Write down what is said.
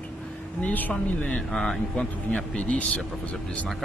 Nisso, a Milena, enquanto vinha a perícia para fazer a perícia na